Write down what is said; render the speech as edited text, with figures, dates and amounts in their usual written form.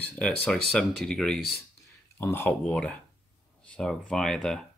Sorry, 70 degrees on the hot water. So via the